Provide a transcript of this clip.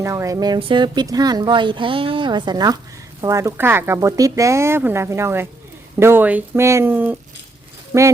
น้องเอ้ยแม่นซื้อปิดห้านบ่อยแท้ว่าซั่นเนาะเพราะว่าลูกค้าก็บ่ติดแล้วพุ่นน่ะพี่น้องเอ้ยโดยแม่น